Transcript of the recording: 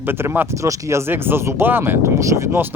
Тримати трошки язик за зубами, тому що відносно.